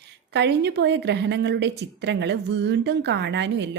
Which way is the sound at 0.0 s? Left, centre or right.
Right.